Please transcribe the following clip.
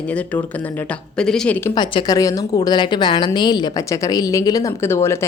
ഇട്ട് കൊടുക്കുന്നുണ്ട് കേട്ടോ. അപ്പോൾ ഇതിൽ ശരിക്കും പച്ചക്കറിയൊന്നും കൂടുതലായിട്ട് വേണമെന്നേ ഇല്ല. പച്ചക്കറി ഇല്ലെങ്കിലും നമുക്കിതുപോലെ.